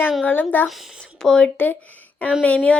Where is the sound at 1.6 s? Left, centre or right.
Left.